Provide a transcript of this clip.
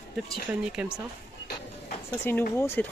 Deux petits paniers comme ça. Ça c'est nouveau, c'est.